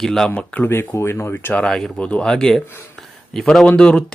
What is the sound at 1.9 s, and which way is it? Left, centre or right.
Speech, centre.